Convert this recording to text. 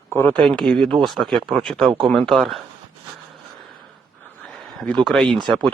Коротенький відос, так як прочитав коментар від українця. Потім.